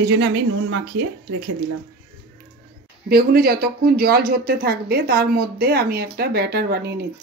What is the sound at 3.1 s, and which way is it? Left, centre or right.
Speech, right.